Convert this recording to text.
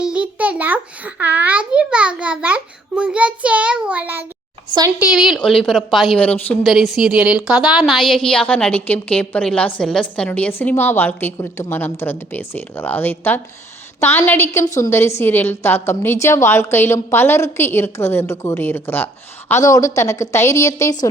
எழுத்தெல்லாம் ஆதி பகவன் முகச்சே உலக. சன் டிவியில் ஒளிபரப்பாகி வரும் சுந்தரி சீரியலில் கதாநாயகியாக நடிக்கும் கேப்ரில்லா செல்லஸ் தன்னுடைய சினிமா வாழ்க்கை குறித்து மனம் திறந்து பேசியிருக்கிறார். அதைத்தான் தான் நடிக்கும் சுந்தரி சீரியல் தாக்கம் நிஜ வாழ்க்கையிலும் பலருக்கு இருக்கிறது என்று கூறியிருக்கிறார். அதோடு தனக்கு தைரியத்தை